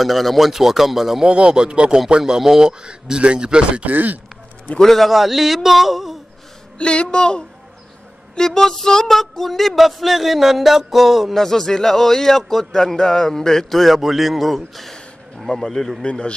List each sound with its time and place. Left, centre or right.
0.0 s music: centre
1.2 s a man's voice: right
3.8 s speech: right
4.8 s music: centre
6.8 s speech: left
8.4 s music: centre
11.3 s speech: centre
16.0 s speech: left